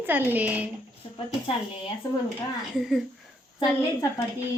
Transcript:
चालले. चपाती चालले असं म्हणू का? चालले चपाती.